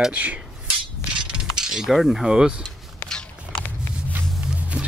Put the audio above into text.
Attach a garden hose.